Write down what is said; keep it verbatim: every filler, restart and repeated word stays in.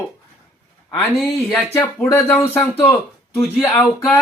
आणि याच्या पुढे जाऊन सांगतो, तुझी अवकात.